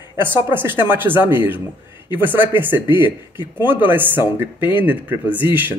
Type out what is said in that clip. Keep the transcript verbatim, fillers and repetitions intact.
É só para sistematizar mesmo. E você vai perceber que, quando elas são dependent preposition,